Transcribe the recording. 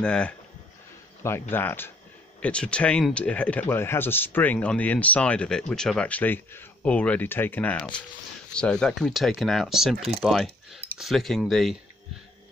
There, like that. It's retained, it has a spring on the inside of it, which I've actually already taken out. So that can be taken out simply by flicking the